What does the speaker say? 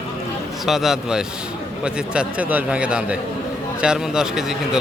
6 দাঁত বয়স, 25 চাচ্ছে, 10 ভাঙে দাম দেয়। 4 মণ 10 কেজি কিন্তু।